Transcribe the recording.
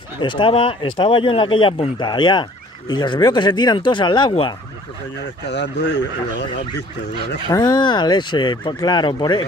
Estaba yo en aquella punta, allá, y los veo que se tiran todos al agua. Este señor está dando y lo han visto desde lejos. Ah, leche, pues claro,